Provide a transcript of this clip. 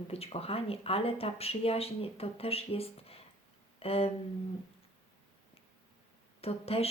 Być kochani, ale ta przyjaźń to też jest.